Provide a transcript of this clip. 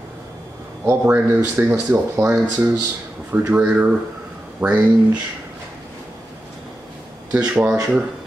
All brand new stainless steel appliances, refrigerator, range, dishwasher.